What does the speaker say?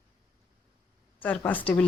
4-5 table.